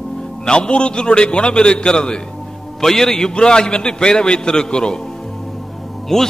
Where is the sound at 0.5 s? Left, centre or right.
Left.